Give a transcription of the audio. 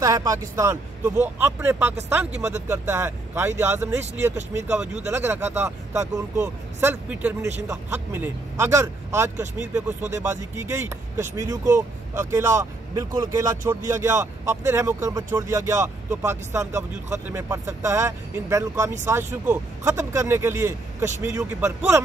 है पाकिस्तान, तो वो अपने पाकिस्तान की मदद करता है। कायद आज़म ने इसलिए कश्मीर का वजूद अलग रखा था ताकि उनको सेल्फ डिटर्मिनेशन का हक मिले। अगर आज कश्मीर पे कोई सौदेबाजी की गई, कश्मीरियों को अकेला, बिल्कुल अकेला छोड़ दिया गया, अपने रहमो करम पर छोड़ दिया गया, तो पाकिस्तान का वजूद ख़तरे में पड़ सकता है। इन बैनुल अक़वामी साजिशों को ख़त्म करने के लिए कश्मीरियों की भरपूर।